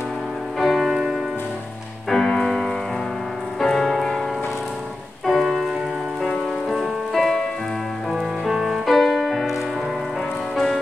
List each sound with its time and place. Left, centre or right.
0.6 s music: centre
2.0 s music: centre
5.2 s music: centre
6.7 s music: centre
10.5 s music: centre